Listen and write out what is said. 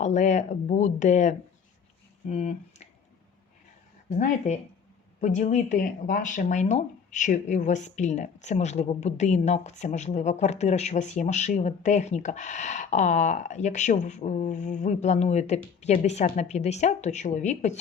Але буде, знаєте, поділити ваше майно, що у вас спільне, це, можливо, будинок, це, можливо, квартира, що у вас є, машина, техніка. А якщо ви плануєте 50 на 50, то чоловік.